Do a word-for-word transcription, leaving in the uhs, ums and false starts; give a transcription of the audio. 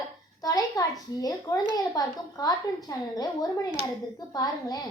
தொலைக்காட்சியில் குழந்தைகள் பார்க்கும் கார்ட்டூன் சேனல்களை ஒரு மணி நேரத்திற்கு பாருங்களேன்.